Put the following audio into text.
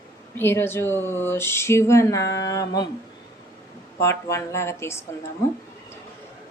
ఈరోజు శివనామం పార్ట్ 1 లాగా తీసుకుందాము.